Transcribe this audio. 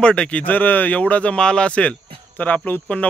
100% जर एवढा जर माल असेल तर आपलं उत्पन्न.